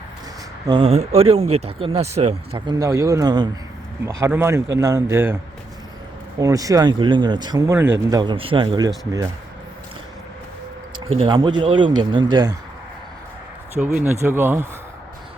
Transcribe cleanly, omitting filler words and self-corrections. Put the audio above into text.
어려운 게 다 끝났어요. 다 끝나고 이거는 뭐 하루만이면 끝나는데 오늘 시간이 걸린 거는 창문을 열는다고 좀 시간이 걸렸습니다. 근데 나머지는 어려운 게 없는데 저기 있는 저거.